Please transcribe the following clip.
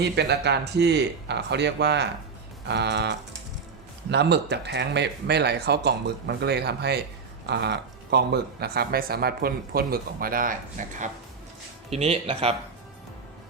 นี่เป็นอาการที่เขาเรียกว่า น้ำหมึกจากแท้งไม่ไหลเข้ากล่องหมึก มันก็เลยทำให้ กล่องหมึกนะครับ ไม่สามารถพ่นหมึกออกมาได้นะครับ ทีนี้นะครับ